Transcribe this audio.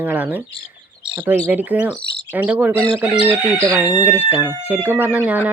അപ്പോൾ ഇവർക്ക്, എന്റെ കോഴിക്കുഞ്ഞുങ്ങൾക്കെല്ലാം ഈ ഒരു തീറ്റ ഭയങ്കര ഇഷ്ടമാണ്. ശരിക്കും പറഞ്ഞാൽ ഞാൻ.